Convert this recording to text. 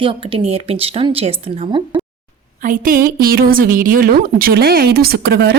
ఒక్కటి నేర్పించడం చేస్తున్నాము. అయితే ఈరోజు వీడియోలో జూలై 5 శుక్రవారం.